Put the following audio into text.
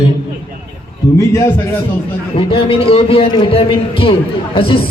तुम्ही ज्या सगळ्या संस्था vitamin A, B आणि व्हिटॅमिन के असे.